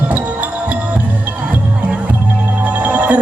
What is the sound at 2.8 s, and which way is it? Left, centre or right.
Music, right.